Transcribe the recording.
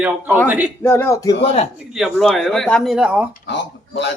แล้วเก่าเลย แล้วถือว่าเนี่ย เรียบร้อยแล้วเว้ย เอาตามนี้แล้วอ๋อ เอาบ่หลาย